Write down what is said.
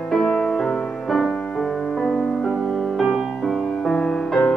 (no speech)